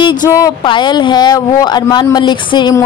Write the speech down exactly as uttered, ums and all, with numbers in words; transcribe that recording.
जो पायल है वो अरमान मलिक से।